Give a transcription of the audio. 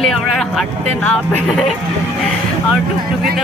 আমরা হাঁটতে না পেরে আর টুকটুকিতে।